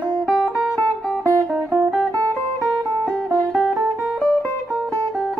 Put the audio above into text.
(no speech)